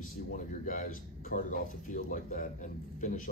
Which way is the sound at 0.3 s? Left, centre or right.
Left.